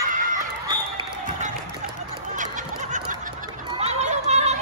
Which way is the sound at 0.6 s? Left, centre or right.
Centre.